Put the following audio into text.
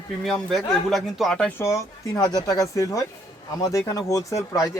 Premium bag, এগুলা কিন্তু 2800 3000 টাকা সেল হয়। আমাদের এখানে হোলসেল প্রাইস।